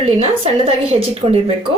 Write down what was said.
ಈರುಳ್ಳಿನ ಸಣ್ಣದಾಗಿ ಹೆಚ್ಚಿಟ್ಕೊಂಡಿರ್ಬೇಕು.